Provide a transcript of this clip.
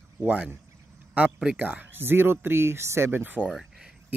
1. Africa 0374.